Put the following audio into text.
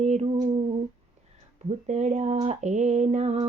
રૂ. ભૂતળા એના.